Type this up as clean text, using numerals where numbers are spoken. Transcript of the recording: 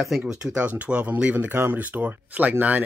I think it was 2012. I'm leaving the Comedy Store. It's like 9